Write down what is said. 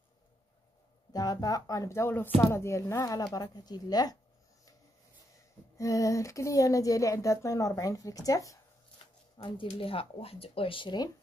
دابا غنبداو الفصاله ديالنا على بركة الله. ال cliente ديالي عندها 42 في الكتاف، غندير ليها 21.